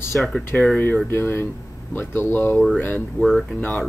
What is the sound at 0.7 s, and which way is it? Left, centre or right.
Speech, left.